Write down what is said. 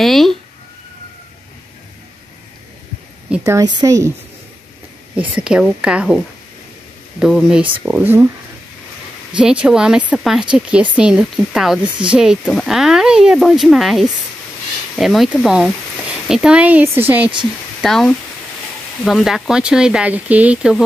Hein? Então é isso aí. Esse aqui é o carro do meu esposo. Gente, eu amo essa parte aqui, assim, do quintal desse jeito. Ai, é bom demais. É muito bom. Então é isso, gente. Então, vamos dar continuidade aqui, que eu vou.